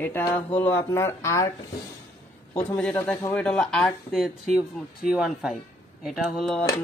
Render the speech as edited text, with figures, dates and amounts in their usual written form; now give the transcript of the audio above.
এটা হলো আপনার আর্ক, প্রথমে যেটা দেখাবো এটা হলো আর্ক 3315। এটা হলো।